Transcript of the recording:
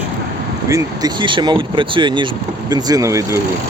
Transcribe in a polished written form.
Він тихіше, мабуть, працює, ніж бензиновий двигун.